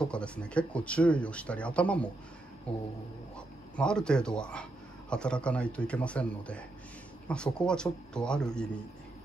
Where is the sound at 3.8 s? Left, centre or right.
Centre.